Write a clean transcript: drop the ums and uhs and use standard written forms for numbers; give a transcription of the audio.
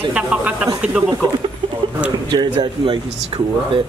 Jared's acting like he's cool with it.